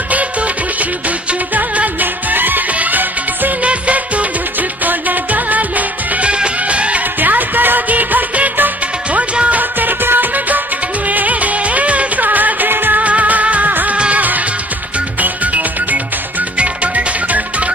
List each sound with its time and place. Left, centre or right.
1.5 s music: right
3.6 s music of bollywood: right
6.2 s music: right
7.2 s music: right
13.0 s music: right